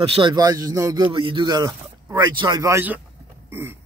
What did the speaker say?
Left side visor's no good, but you do got a right side visor.